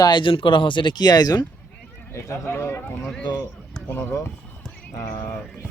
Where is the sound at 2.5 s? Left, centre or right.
Left.